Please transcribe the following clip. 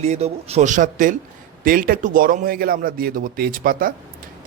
দিয়ে দেবো সরষার তেল। তেলটা একটু গরম হয়ে গেলে আমরা দিয়ে দেবো তেজপাতা।